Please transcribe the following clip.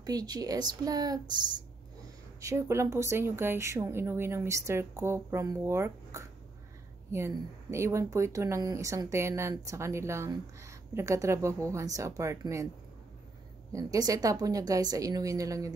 PGS Vlogs. Share ko lang po sa inyo guys yung inuwi ng mister ko from work. Yan. Naiwan po ito ng isang tenant sa kanilang pinagkatrabahuhan sa apartment. Yan. Kaysa itapon niya guys ay inuwi na lang niya.